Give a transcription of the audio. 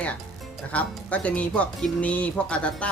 นะครับ ก็จะมีพวกกินนีพวกอาตาต้า